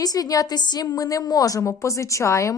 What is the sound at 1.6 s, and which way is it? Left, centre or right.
Speech, left.